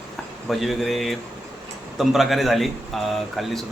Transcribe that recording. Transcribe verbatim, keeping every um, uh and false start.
भजी वगैरे उत्तम प्रकारे झाली, अं, खाल्ली सुद्धा.